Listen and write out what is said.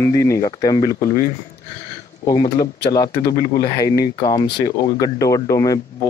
नहीं रखते हम बिल्कुल भी, और मतलब चलाते तो बिल्कुल है ही नहीं काम से, और गड्ढों वड्ढों में।